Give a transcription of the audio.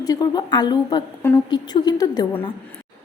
করবো, আলু বা কোনো কিচ্ছু কিন্তু দেবো না।